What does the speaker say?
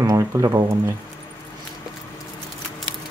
Полированный.